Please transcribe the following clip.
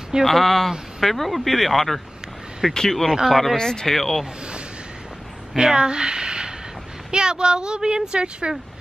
Your favorite would be the otter. The cute little platypus tail. Yeah. Yeah, well, we'll be in search for